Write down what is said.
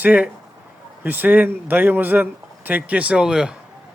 Hüseyin dayımızın tekkesi oluyor.